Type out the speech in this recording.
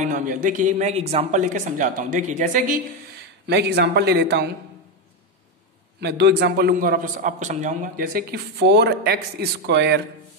देखिए मैं एक एग्जांपल लेकर समझाता हूं। देखिए जैसे कि मैं एक एग्जांपल ले लेता हूं, मैं दो एग्जांपल लूंगा और आपको समझाऊंगा। जैसे कि 4x square।